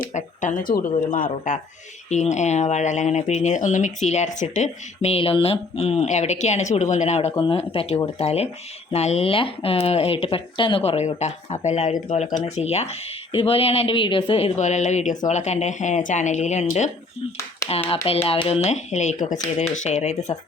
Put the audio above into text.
പെട്ടെന്ന് ചൂടുകുരു മാറും കേട്ടോ. ഈ വഴലങ്ങനെ പിഴിഞ്ഞ് ഒന്ന് മിക്സിയിൽ അരച്ചിട്ട് മേലൊന്ന് എവിടേക്കാണ് ചൂട് പൊന്തണത് അവിടെയൊക്കെ ഒന്ന് പറ്റി കൊടുത്താൽ നല്ല ആയിട്ട് പെട്ടെന്ന് കുറയും കേട്ടോ. അപ്പോൾ എല്ലാവരും ഇതുപോലൊക്കെ ഒന്ന് ചെയ്യുക. ഇതുപോലെയാണ് എന്റെ വീഡിയോസ്. ഇതുപോലെയുള്ള വീഡിയോസുകളൊക്കെ എന്റെ ചാനലിലുണ്ട്. അപ്പോൾ എല്ലാവരും ഒന്ന് ലൈക്കൊക്കെ ചെയ്ത് ഷെയർ ചെയ്ത്.